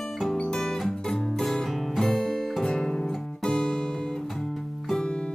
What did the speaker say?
(no speech)